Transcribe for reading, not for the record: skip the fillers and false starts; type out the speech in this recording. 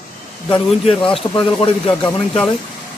దాని గురించి రాష్ట్ర ప్రజలు కూడా ఇది గమనించాలి.